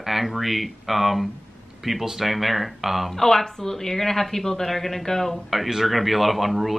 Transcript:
Angry people staying there? Oh, absolutely. You're gonna have people that are gonna go. Is there gonna be a lot of unruly